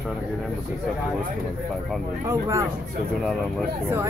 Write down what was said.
Trying to get in, but they set the list for like 500. Oh wow. So if they're not on the list, they won't.